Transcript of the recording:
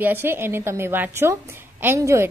છે, એને તમે વાંચો. એન્જોય.